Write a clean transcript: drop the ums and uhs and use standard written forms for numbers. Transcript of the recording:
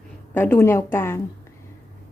แล้วดูแนวกลาง